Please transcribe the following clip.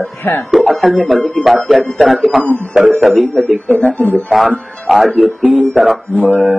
है। तो असल में मजे की बात क्या है, जिस तरह के हम बर्रे सगीर में देखते हैं ना, हिंदुस्तान आज तीन तरफ।